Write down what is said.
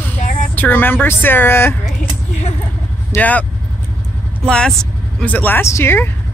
To remember Sarah. Yep. Was it last year?